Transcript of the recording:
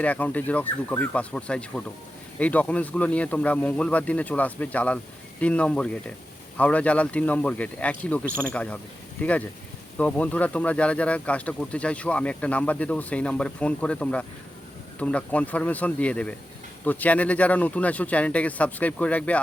অ্যাকাউন্টের xerox, 2 copy passport size photo. এই ডকুমেন্টসগুলো নিয়ে তোমরা মঙ্গলবার দিনে চলে আসবে জালাল 3 নম্বর গেটে, হাওড়া জালাল 3 নম্বর গেট, একই লোকেশনে কাজ হবে, ঠিক আছে? তো বন্ধুরা, তোমরা যারা যারা কাজটা করতে চাইছো, আমি একটা নাম্বার দিয়ে দেবো, সেই নাম্বারে ফোন করে তোমরা কনফার্মেশন দিয়ে দেবে। তো চ্যানেলে যারা নতুন আছো, চ্যানেলটাকে সাবস্ক্রাইব করে রাখবে।